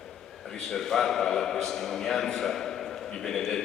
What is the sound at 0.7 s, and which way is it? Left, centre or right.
A man's voice, centre.